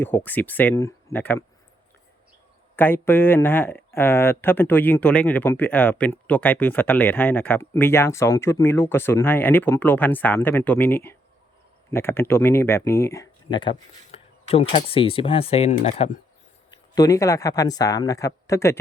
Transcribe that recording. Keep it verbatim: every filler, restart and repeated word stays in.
หกสิบ เซนนะครับ ไกปืนนะฮะเอ่อถ้าเป็นตัวยิงตัวเล็กเนี่ยเดี๋ยวผมเอ่อเป็นตัวไกปืนสแตนเลสให้นะครับ มียาง สอง ชุดมีลูกกระสุนให้ อันนี้ผมโปรพันสามถ้าเป็นตัวมินิ นะครับ เป็นตัวมินิแบบนี้นะครับ ช่วงชัก สี่สิบห้า เซนนะครับ ตัวนี้ก็ราคาพันสามนะครับ ถ้าเกิด